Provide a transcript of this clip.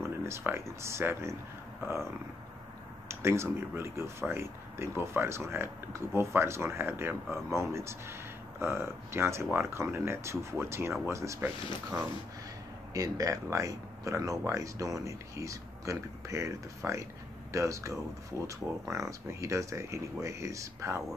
Winning this fight in 7. I think it's gonna be a really good fight. I think both fighters gonna have their moments. Deontay Wilder coming in at 214. I wasn't expecting to come in that light, but I know why he's doing it. He's gonna be prepared if the fight does go the full 12 rounds. When he does that anyway, his power.